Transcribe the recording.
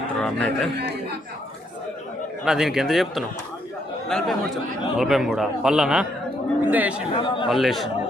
అన్న అయితే అన్న, దీనికి ఎంత చెప్తున్నావు? 43. 43. పళ్ళనా? ఇంకా వేసిండు. పళ్ళు వేసిండు.